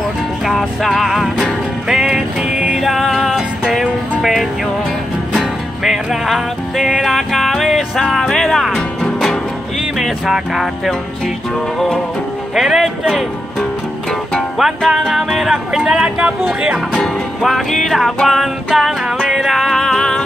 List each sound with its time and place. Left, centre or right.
0.5 s music: centre
1.9 s music: centre
9.9 s music: centre
12.5 s music: centre
14.6 s music: centre
17.4 s music: centre